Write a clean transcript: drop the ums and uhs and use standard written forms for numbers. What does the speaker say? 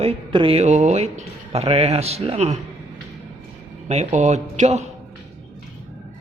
308. Parehas lang ah. May 8.